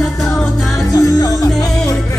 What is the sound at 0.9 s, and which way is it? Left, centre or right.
Music, left.